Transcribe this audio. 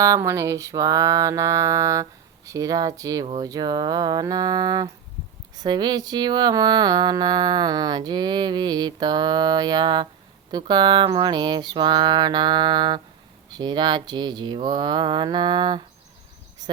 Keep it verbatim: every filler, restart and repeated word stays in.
म्हणे श्वाना शिराचे भोजन. सवेची वमन जेवितया तुका म्हणे श्वाना शिराचे जीवन.